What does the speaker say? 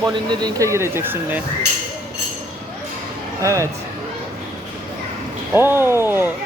Trambolinli ringe girecek şimdi. Evet. Oo.